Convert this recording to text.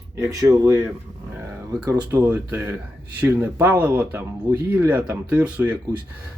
Якщо ви використовуєте щільне паливо, там, вугілля, там, тирсу якусь,